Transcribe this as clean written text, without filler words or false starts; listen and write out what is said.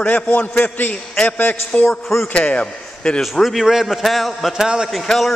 F-150 FX4 Crew Cab. It is ruby red metallic in color.